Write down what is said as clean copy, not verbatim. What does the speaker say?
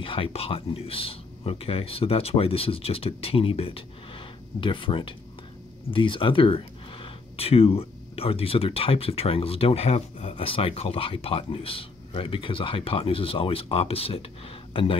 Hypotenuse. Okay, so that's why this is just a teeny bit different. These other two, or these other types of triangles don't have a side called a hypotenuse, right? Because a hypotenuse is always opposite a